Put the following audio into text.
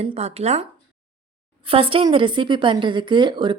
பார்க்கலாம். ஃபஸ்ட்டு இந்த ரெசிபி பண்ணுறதுக்கு ஒரு